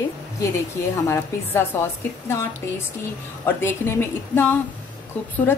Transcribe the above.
ये देखिए हमारा पिज़्ज़ा सॉस कितना टेस्टी और देखने में इतना खूबसूरत।